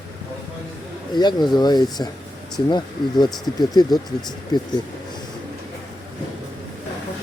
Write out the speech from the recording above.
Як називається? Ціна від 25 до 35.